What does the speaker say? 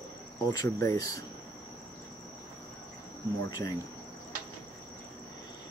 Ultra Base Morchang.